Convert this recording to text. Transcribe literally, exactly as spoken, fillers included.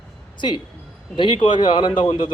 C, ದೈಹಿಕವಾಗಿ ಆನಂದ ಹೊಂದೋದು.